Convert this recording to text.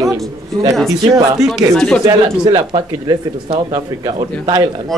That is cheaper to sell a package, let's say, to South Africa or to Thailand.